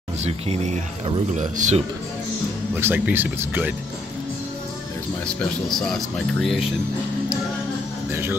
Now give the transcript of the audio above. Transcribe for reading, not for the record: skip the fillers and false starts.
Zucchini arugula soup. Looks like pea soup. It's good. There's my special sauce, my creation. There's your